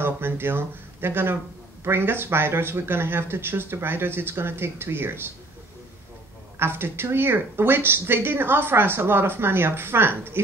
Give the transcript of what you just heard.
Deal. They're going to bring us writers. We're going to have to choose the writers. It's going to take 2 years. After 2 years, which they didn't offer us a lot of money up front.